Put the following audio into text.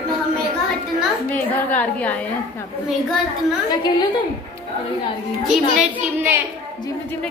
मेघा इतना, मेघा और गार्गी आए हैं यहाँ पे। मेघा इतना। क्या खेल रहे हो तुम? अरे गार्गी। जिमने जिमने जिमने जिमने।